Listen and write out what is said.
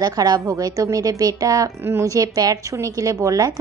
ख़राब हो गए। तो मेरे बेटा मुझे पैर छूने के लिए बोल रहा है।